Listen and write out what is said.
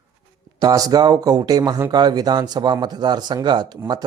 तासगाव कवठे महांकाळ विधानसभा मतदारसंघात.